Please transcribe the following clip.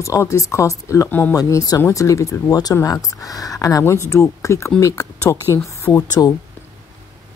All this costs a lot more money, so I'm going to leave it with watermarks, and I'm going to do click make talking photo.